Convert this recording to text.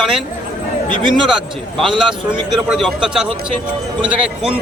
জানেন, বিভিন্ন রাজ্যে বাংলা শ্রমিকদের উপরে যে অত্যাচার হচ্ছে, কোনো জায়গায় খুন।